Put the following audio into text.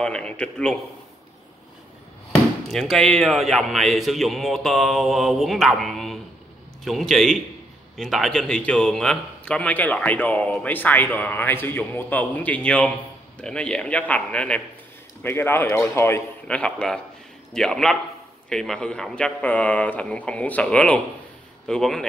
Nặng trịch luôn. Những cái dòng này sử dụng motor quấn đồng chuẩn chỉ. Hiện tại trên thị trường á, có mấy cái loại đồ máy xay rồi họ hay sử dụng motor quấn dây nhôm để nó giảm giá thành đó anh em. Mấy cái đó thì ôi thôi, nói thật là dởm lắm. Khi mà hư hỏng chắc Thành cũng không muốn sửa luôn. Tư vấn anh.